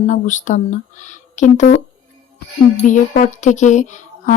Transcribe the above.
বুঝতাম না। কিন্তু বিয়ের পর থেকে।